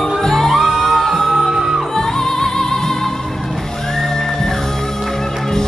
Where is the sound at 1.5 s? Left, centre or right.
Centre.